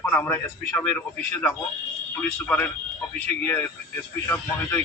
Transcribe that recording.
এখন আমরা এসপি সাহেবের অফিসে যাব, পুলিশ সুপারের অফিসে গিয়ে এসপি সাহেব মহোদয়।